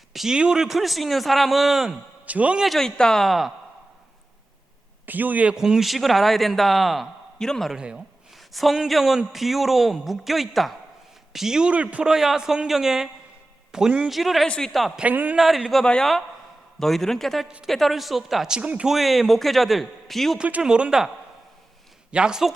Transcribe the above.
비유를 풀 수 있는 사람은 정해져 있다. 비유의 공식을 알아야 된다. 이런 말을 해요. 성경은 비유로 묶여 있다. 비유를 풀어야 성경의 본질을 알 수 있다. 백날 읽어봐야 너희들은 깨달을 수 없다. 지금 교회의 목회자들 비유 풀 줄 모른다. 약속.